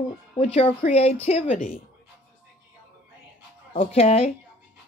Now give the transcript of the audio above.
with your creativity. Okay?